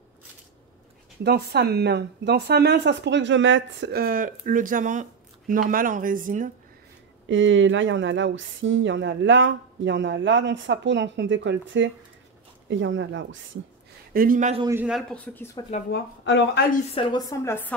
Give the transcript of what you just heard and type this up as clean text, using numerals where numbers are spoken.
Dans sa main. Dans sa main, ça se pourrait que je mette le diamant normal en résine. Et là, il y en a là aussi. Il y en a là. Il y en a là dans sa peau, dans son décolleté. Et il y en a là aussi. Et l'image originale pour ceux qui souhaitent la voir. Alors, Alice, elle ressemble à ça.